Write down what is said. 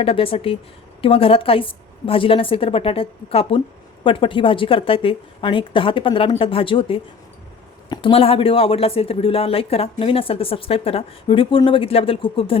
डब्यासाठी किंवा घरात काहीच भाजीला नसेल तर बटाट्यात कापून पटपट ही भाजी करता येते आणि एक 10 ते 15 मिनिटात भाजी होते. तुम्हाला हा व्हिडिओ आवडला असेल तर व्हिडिओला लाईक करा, नवीन असेल तर सबस्क्राईब करा. व्हिडिओ पूर्ण बघितल्याबद्दल खूप खूप धन्यवाद.